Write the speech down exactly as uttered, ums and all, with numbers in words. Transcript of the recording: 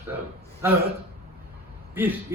Değil mi? Evet. Bir.